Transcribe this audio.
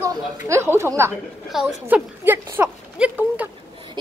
你好重㗎？係好重。 11公斤。